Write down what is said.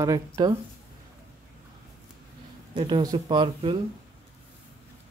আর একটা, এটা হচ্ছে পার্পেল।